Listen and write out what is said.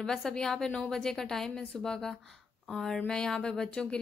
बस अब यहाँ पे 9 बजे का टाइम है सुबह का, और मैं यहाँ पे बच्चों के